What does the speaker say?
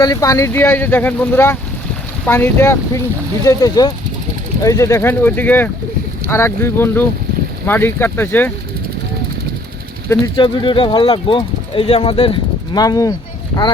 পানি দিয়ে এই যে দেখেন বন্ধুরা, পানি দিয়ে ভিজাইতেছে। এই যে দেখেন ওইদিকে আর এক দুই বন্ধু মাটি কাটতেছে। তো নিশ্চয় ভিডিওটা ভালো লাগবো। এই যে আমাদের মামু আর।